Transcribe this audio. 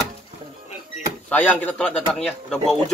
Sayang kita telat datangnya, udah bawa ujung.